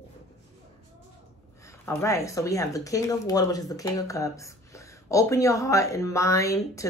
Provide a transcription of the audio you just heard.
All right, so we have the King of Water, which is the King of Cups. Open your heart and mind to